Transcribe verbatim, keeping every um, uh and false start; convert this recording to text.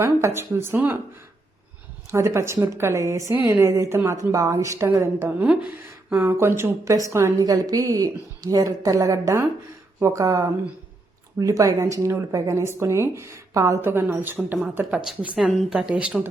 పచ్చి పులుసు అది పచ్చిమిరపకాయలు వేసి నేను ఏదైతే మాత్రం బాగా ఇష్టంగా తింటాను. కొంచెం ఉప్పు వేసుకొని అన్నీ కలిపి ఎర్ర తెల్లగడ్డ, ఒక ఉల్లిపాయ కానీ చిన్న ఉల్లిపాయ కానీ వేసుకొని పాలతో కానీ నలుచుకుంటే మాత్రం పచ్చి పులుసు ఎంత టేస్ట్ ఉంటుంది.